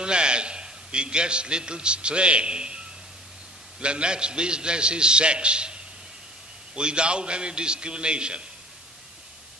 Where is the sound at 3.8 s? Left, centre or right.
Right.